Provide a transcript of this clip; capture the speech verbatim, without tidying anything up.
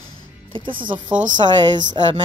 I think this is a full-size uh,